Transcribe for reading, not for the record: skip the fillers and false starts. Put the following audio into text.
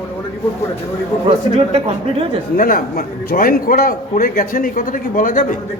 Report করেছেন, report. প্রসিডিওরটা complete হয়েছে? না না, জয়েন করে গেছেন এই কথাটা কি বলা যাবে?